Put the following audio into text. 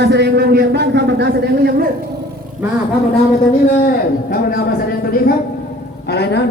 แสดงโรงเรียนบ้านคำบันดาแสดงหรือยังลูก มาพระบดามาตรงนี้เลยพระบดามาแสดงตรงนี้ครับ อะไรนะ